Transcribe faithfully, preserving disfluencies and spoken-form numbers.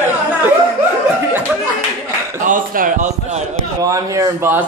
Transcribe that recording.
I'll start, I'll start. Okay. So I'm here in Boston.